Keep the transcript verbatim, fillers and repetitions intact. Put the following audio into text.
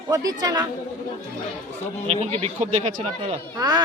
ও দিচ্ছে না। এখন কি বিক্ষোভ দেখাচ্ছেন আপনারা? হ্যাঁ।